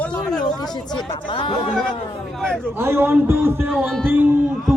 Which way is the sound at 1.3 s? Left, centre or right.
Left.